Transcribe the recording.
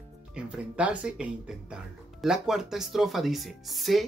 Enfrentarse e intentarlo. La cuarta estrofa dice: sé